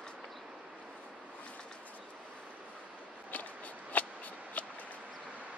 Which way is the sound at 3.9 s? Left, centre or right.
Left.